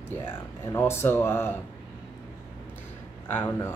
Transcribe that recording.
Yeah, and also, I don't know.